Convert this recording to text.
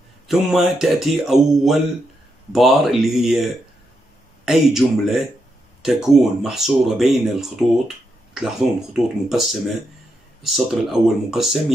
ثم تأتي أول بار اللي هي أي جملة تكون محصورة بين الخطوط. تلاحظون خطوط مقسمة، السطر الأول مقسم.